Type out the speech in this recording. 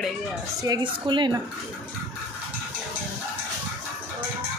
पड़ेगा यार, सिया की स्कूल है ना।